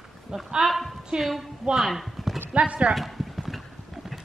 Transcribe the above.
Look up, 2, 1. Left stirrup.